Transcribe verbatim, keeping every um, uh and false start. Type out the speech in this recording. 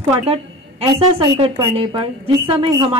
ऐसा संकट पड़ने पर जिस समय हमारे।